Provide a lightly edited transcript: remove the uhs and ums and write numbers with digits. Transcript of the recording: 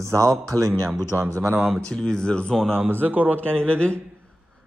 Zal qilingan bu joyimizda. Mana bu televizor zonamizni ko'rayotganinglardek.